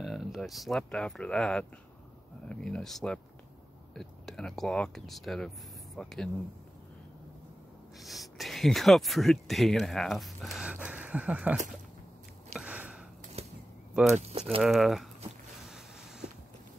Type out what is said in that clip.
And I slept after that. I mean, I slept at 10 o'clock instead of fucking staying up for a day and a half. But,